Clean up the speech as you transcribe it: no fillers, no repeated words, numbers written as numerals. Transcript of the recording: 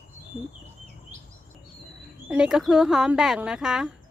อันนี้ก็คือหอมแบ่งนะคะ